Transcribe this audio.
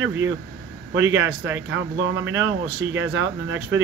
Interview. What do you guys think? Comment below and let me know, and we'll see you guys out in the next video.